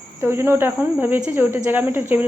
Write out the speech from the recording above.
তো ওই জন্য ওটা এখন ভেবেছি যে ওইটার জায়গায় আমি একটা টেবিল।